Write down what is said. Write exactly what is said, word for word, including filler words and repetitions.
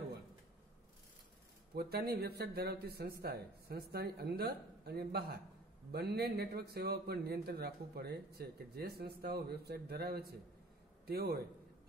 પોતાની વેબસાઇટ ધરાવતી સંસ્થાએ સંસ્થાની અંદર અને બહાર બંને નેટવર્ક સેવાઓ પર નિયંત્રણ રાખવું પડે છે, કે જે સંસ્થાઓ વેબસાઇટ ધરાવે છે તેઓએ.